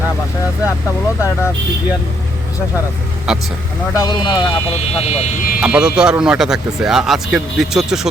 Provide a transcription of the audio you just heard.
হ্যাঁ, বাসায় আছে 8টা বলো, তার একটা ফ্রিজিয়ান সার আছে। আচ্ছা। 9টা করে ওনার আপাতত থাকলো আর কি। আপাতত আরো 9টা থাকতেছে। আজকে দিচ্ছে হচ্ছে।